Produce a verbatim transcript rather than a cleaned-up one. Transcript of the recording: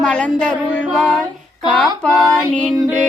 மலர்ந்தருள்வாய் காப்பாய் நின்று.